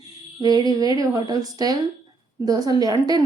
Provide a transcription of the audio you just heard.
వేడి వేడి hotel style దోశలు అంటే.